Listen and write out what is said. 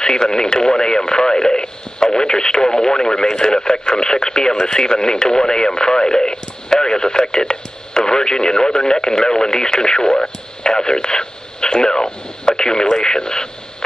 Evening to 1 a.m. Friday. A winter storm warning remains in effect from 6 p.m. this evening to 1 a.m. Friday. Areas affected: the Virginia Northern Neck and Maryland Eastern Shore. Hazards: snow accumulations.